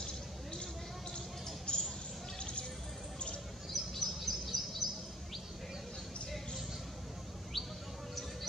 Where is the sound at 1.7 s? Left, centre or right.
Left.